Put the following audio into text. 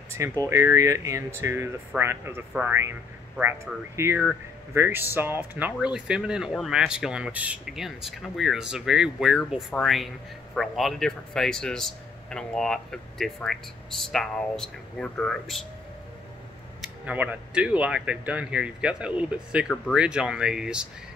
Temple area into the front of the frame right through here. Very soft, not really feminine or masculine, which again, it's kind of weird. It's a very wearable frame for a lot of different faces and a lot of different styles and wardrobes. Now what I do like they've done here, you've got that little bit thicker bridge on these.